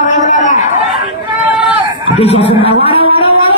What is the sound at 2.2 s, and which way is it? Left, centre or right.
Speech, left.